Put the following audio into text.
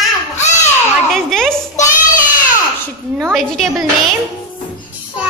What is this? Should know. Vegetable name?